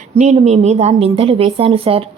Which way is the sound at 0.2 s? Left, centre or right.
Right.